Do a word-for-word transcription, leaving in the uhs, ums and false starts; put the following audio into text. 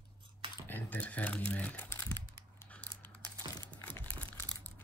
En tercer nivel.